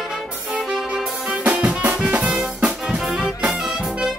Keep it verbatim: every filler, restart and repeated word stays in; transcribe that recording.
(no speech)